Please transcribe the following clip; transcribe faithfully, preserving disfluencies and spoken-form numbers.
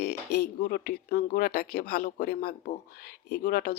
এই গুঁড়োটি, গুঁড়াটাকে ভালো করে মাখবো। এই গুঁড়াটা।